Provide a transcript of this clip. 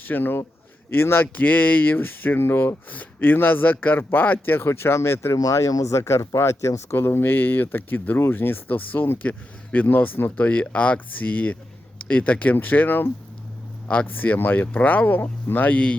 І на Київщину, і на Закарпаття, хоча ми тримаємо Закарпаттям з Коломиєю такі дружні стосунки відносно тої акції. І таким чином акція має право на її.